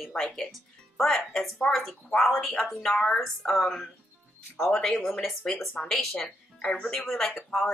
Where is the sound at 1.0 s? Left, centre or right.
Centre.